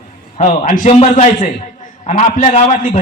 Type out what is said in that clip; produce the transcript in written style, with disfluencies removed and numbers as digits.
हो, आणि 100 जायचंय. आणि आपल्या गावातली.